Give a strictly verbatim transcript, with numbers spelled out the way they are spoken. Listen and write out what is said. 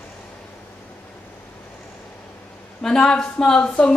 Man, I've smiled so